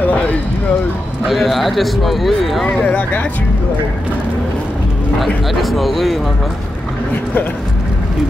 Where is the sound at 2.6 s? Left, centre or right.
Left.